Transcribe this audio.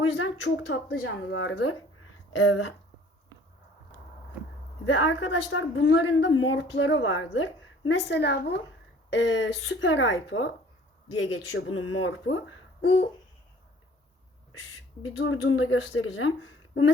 O yüzden çok tatlı canlılardır. Ve arkadaşlar, bunların da morpları vardır. Mesela bu Super Hypo diye geçiyor bunun morpu. Bu bir durduğunda göstereceğim. Bu.